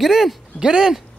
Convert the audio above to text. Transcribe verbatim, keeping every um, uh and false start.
Get in, get in.